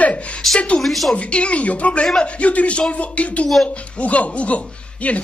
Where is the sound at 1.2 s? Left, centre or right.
Left.